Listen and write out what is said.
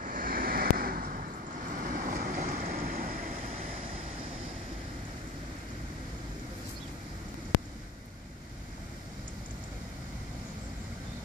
(no speech)